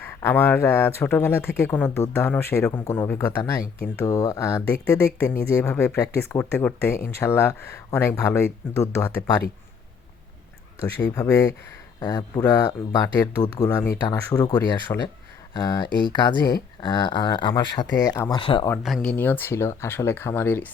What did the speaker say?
আমার ছোটোবেলা থেকে কোনো দুধ দোহানোর সেই রকম কোনো অভিজ্ঞতা নাই, কিন্তু দেখতে দেখতে নিজে এভাবে প্র্যাকটিস করতে করতে ইনশাল্লাহ অনেক ভালোই দুধ দোহাতে পারি। তো সেইভাবে পুরা বাটের দুধগুলো আমি টানা শুরু করি আসলে। এই কাজে আমার সাথে আমার অর্ধাঙ্গিনীও ছিল। আসলে খামারের।